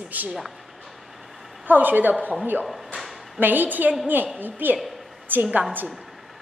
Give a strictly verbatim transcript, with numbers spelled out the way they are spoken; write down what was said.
之啊，后学的朋友，每一天念一遍《金刚经》。